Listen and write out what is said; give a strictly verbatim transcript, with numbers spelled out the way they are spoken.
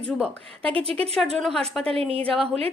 যুবক। তাকে চিকিৎসার জন্য হাসপাতালে নিয়ে যাওয়া হলে।